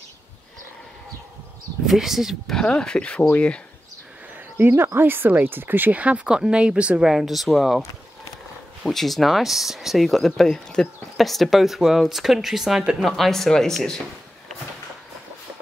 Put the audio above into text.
This is perfect for you. You're not isolated because you have got neighbours around as well, which is nice. So you've got the best of both worlds, countryside but not isolated.